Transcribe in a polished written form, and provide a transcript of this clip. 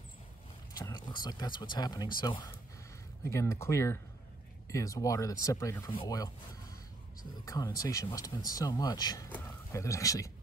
And it looks like that's what's happening. So again, the clear is water that's separated from the oil. So the condensation must have been so much. Okay, there's actually